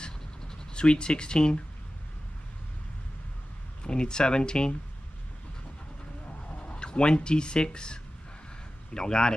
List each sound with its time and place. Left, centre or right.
0.0 s a sound: left
3.8 s speech: left
6.5 s speech: left